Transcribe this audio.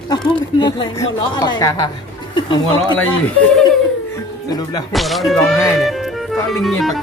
เอาเป็นอะไรหัวเราะอะไร ปากกาเอาหัวเราะอะไรอีก สรุปแล้วหัวเราะหรือร้องไห้เนี่ยก็ลิงเงียปาก